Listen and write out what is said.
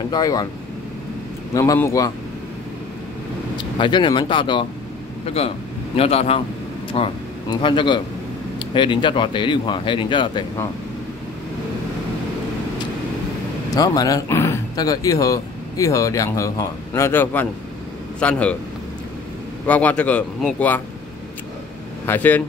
很大一碗凉拌木瓜，海鲜也蛮大的哦。这个牛杂汤啊，你看这个黑鳞这大块，你看黑鳞这大块哈。然后买了这个一盒、一盒、两盒哈，那这个饭3盒，包括这个木瓜、海鲜。